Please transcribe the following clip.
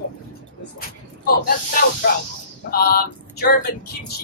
Oh, that's sauerkraut. German kimchi.